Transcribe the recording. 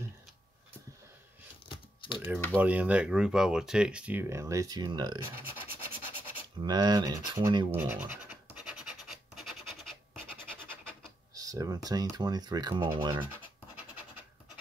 But everybody in that group, I will text you and let you know. 9 and 21. 17, 23. Come on, winner.